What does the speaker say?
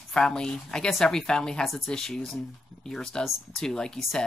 family, I guess every family has its issues, and yours does too, like you said.